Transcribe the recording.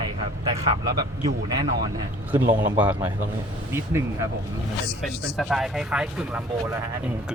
ครับ แต่ขับแล้วแบบอยู่แน่นอนฮะ ขึ้นลงลำบากหน่อยตรงนี้ นิดหนึ่งครับผม เป็นสไตล์คล้ายๆกึ่งลัมโบแล้วฮะอันนี้ อืม